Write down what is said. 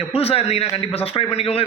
புதுசாக இருந்தீங்கன்னா கண்டிப்பாக சப்ஸ்கிரைப் பண்ணிக்கோங்க.